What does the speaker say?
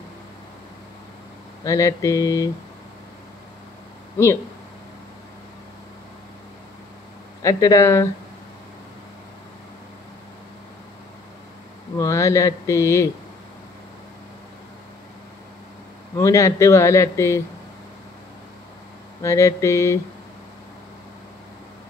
വാലാട്ട്. New. അട്ടടാ. വാലാട്ട്. മൂന്നാട്ട് വാലാട്ട്. വാലാട്ട്.